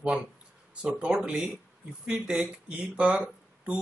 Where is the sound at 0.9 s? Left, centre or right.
Centre.